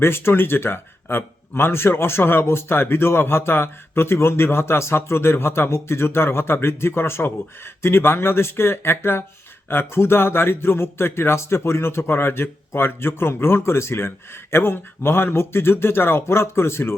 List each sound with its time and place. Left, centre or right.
0.0 s a man's voice: left